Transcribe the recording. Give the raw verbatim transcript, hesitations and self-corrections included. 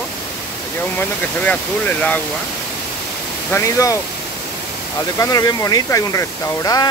Llega un momento que se ve azul el agua. Se han ido adecuándolo bien bonito. Hay un restaurante.